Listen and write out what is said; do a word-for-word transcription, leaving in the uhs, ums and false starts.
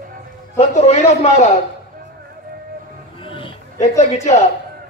संत रोहिदास महाराज यांचा विचार.